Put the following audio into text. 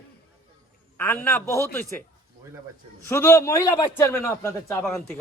আর না বহুত হইছে, শুধু মহিলা ভাইস চেয়ারম্যান আপনাদের চা বাগান থেকে।